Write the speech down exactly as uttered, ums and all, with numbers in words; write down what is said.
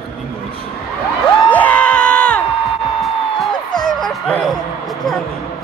English. Yeah! I was saying my Yeah, really.